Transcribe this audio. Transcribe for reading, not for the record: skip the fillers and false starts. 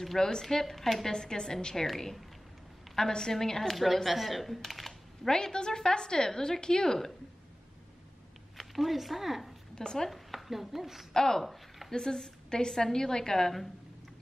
Rose hip, hibiscus, and cherry. I'm assuming it has That's really rose hip. festive. Right? Those are festive. Those are cute. What is that? This one? No, this. Oh, this is, they send you like a